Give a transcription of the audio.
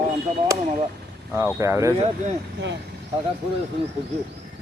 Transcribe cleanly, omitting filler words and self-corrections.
అంత బాగుంది మళ్ళా. ఒక యావరేజ్. తలకాయ కూర చేస్తుంది పులుసు.